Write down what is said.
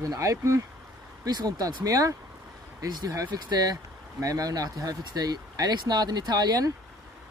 Den Alpen bis runter ans Meer. Es ist die häufigste, meiner Meinung nach die häufigste Eidechsenart in Italien.